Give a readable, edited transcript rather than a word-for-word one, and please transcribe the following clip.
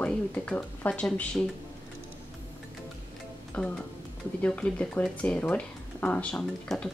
Uite că facem și videoclip de corecție erori. Așa, am ridicat-o.